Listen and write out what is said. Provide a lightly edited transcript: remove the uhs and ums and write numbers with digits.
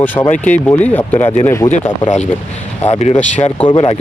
সবাইকেই বলি, আপনারা জেনে বুঝে তারপরে আসবেন, আর ভিডিওটা শেয়ার করবেন।